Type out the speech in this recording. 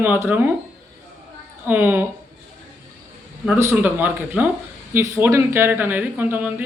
మాత్రము నడుస్తుంటుంది మార్కెట్లో. ఈ 14 క్యారెట్ అనేది కొంతమంది.